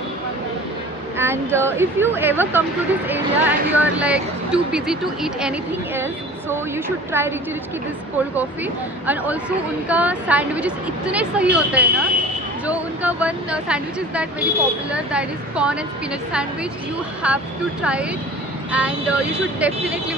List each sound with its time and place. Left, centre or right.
1.1 s speech: centre
7.1 s speech: centre
9.0 s speech: centre
17.2 s speech: centre
18.7 s speech: centre